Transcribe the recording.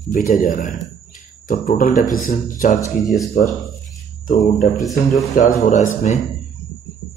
बेचा जा रहा है। तो total depreciation charge कीजिए इस पर। तो डेप्रिसिएशन जो चार्ज हो रहा है इसमें।